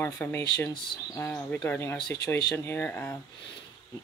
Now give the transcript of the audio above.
Informations regarding our situation here.